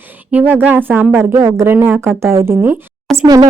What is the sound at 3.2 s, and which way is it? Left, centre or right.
Speech, right.